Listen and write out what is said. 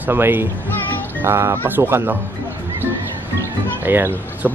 Sa may pasukan, no. Ayan. So